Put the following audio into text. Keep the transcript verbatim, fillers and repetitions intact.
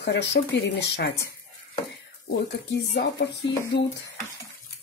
Хорошо перемешать. Ой, какие запахи идут.